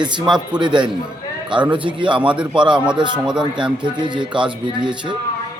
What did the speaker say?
AC মাফ করে দেননি। কারণ হচ্ছে কি, আমাদের পাড়া আমাদের সমাধান ক্যাম্প থেকে যে কাজ বেরিয়েছে।